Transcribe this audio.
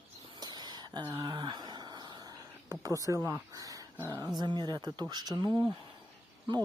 Попросила заміряти товщину. Ну,